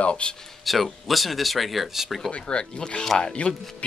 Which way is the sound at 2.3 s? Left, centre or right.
Left.